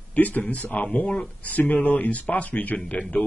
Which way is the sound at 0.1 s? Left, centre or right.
Left.